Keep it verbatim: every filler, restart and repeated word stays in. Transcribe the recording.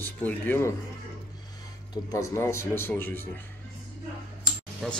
С Плейгеном, тот познал смысл жизни.